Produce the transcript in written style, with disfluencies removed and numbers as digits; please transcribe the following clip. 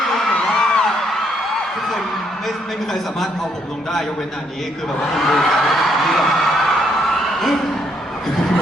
แบบว่า ทุกคนไม่มีใครสามารถเอาผมลงได้ยกเว้นอันนี้คือแบบว่าคุณดูครับที่แบบ เอ๊ะ